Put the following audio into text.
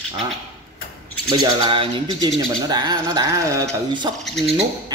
Đó. Bây giờ là những chú chim nhà mình nó đã tự sóc nuốt.